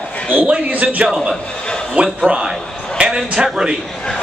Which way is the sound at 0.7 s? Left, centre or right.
Right.